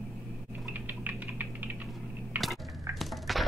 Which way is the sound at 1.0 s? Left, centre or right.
Right.